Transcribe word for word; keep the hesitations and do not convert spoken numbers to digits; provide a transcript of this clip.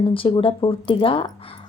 నుంచి కూడా పూర్తిగా.